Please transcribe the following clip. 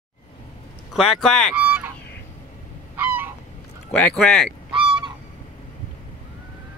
Quack, quack. Quack, quack.